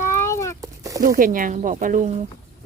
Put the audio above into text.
ลูกเห็นยังบอกปะลุง